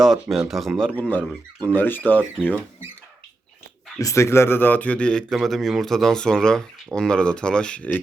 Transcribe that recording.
Dağıtmayan takımlar bunlar mı? Bunlar hiç dağıtmıyor. Üsttekiler de dağıtıyor diye eklemedim. Yumurtadan sonra onlara da talaş.